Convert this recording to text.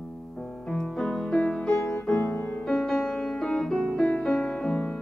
(no speech)